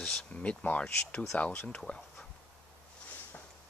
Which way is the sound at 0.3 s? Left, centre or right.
Left.